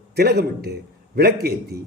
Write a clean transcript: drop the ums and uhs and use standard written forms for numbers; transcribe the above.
திலகமிட்டு விளக்கேற்றி.